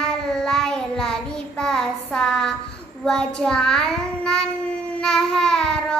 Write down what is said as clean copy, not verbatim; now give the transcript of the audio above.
Al-laila libasa wa ja'alna an-nahara.